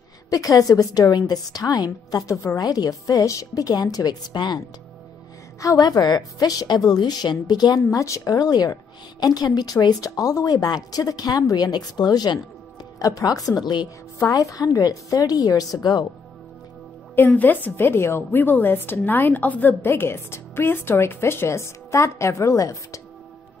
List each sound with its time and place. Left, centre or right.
0.3 s a woman's voice: left
5.6 s a woman's voice: left
7.4 s a woman's voice: left
12.0 s a woman's voice: left
13.0 s a woman's voice: left
14.2 s a woman's voice: left
17.1 s a woman's voice: left
19.8 s a woman's voice: left
21.5 s a woman's voice: left